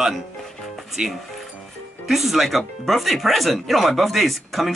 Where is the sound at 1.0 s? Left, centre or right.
Centre.